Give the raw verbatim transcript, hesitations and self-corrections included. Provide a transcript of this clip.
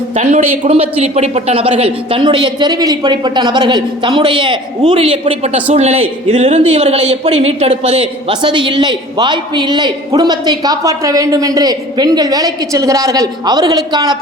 தன்னுடைய குடும்பத்தில் இப்படிப்பட்ட நபர்கள், தன்னுடைய தெருவில் இப்படிப்பட்ட நபர்கள், தம்முடைய ஊரில் எப்படிப்பட்ட சூழ்நிலை, இதிலிருந்து இவர்களை எப்படி மீட்டெடுப்பது? வசதி இல்லை, வாய்ப்பு இல்லை, குடும்பத்தை காப்பாற்ற வேண்டும் என்று பெண்கள் வேலைக்கு செல்கிறார்கள். அவர்களுக்கான.